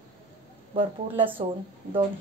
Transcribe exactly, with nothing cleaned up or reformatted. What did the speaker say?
भरपूर लसूण, दोन.